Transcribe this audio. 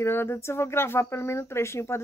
Miranda. Eu disse, eu vou gravar pelo menos um trechinho para.